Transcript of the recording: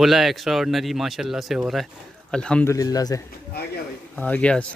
बोला extra ordinary माशाल्लाह से हो रहा है, अल्हम्दुलिल्लाह से आ गया।